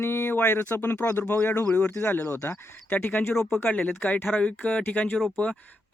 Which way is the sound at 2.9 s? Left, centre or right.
Left.